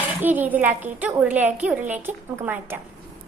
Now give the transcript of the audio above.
ഈ രീതിയിലാക്കിയിട്ട് ഉരുളയാക്കി ഉരുളയാക്കി നമുക്ക് മാറ്റാം.